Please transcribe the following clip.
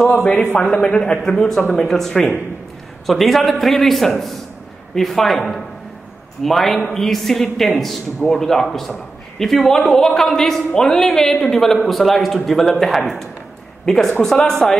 A very fundamental attributes of the mental stream. So these are the three reasons we find mind easily tends to go to the akusala. If you want to overcome this, only way to develop kusala is to develop the habit. Because kusala side